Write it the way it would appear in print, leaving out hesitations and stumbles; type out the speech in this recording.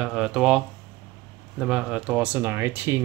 耳朵，那么耳朵是拿来听。